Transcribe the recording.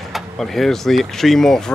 Well, here's the Extreme